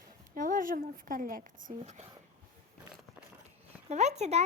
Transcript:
Ложимо в колекцію. Давайте далі.